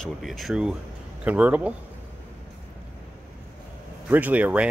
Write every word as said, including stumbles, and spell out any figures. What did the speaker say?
Would be a true convertible. Originally a Ram.